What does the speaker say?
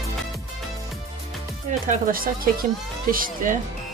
Evet arkadaşlar, kekim pişti.